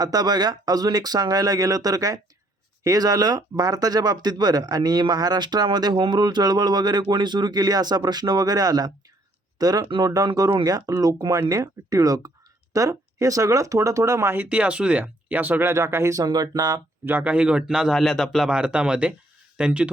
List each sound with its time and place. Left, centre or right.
0.0 s speech: right
14.3 s speech: centre
15.6 s speech: right
16.2 s speech: right
17.1 s a man's voice: right
17.9 s a man's voice: centre
18.4 s a man's voice: centre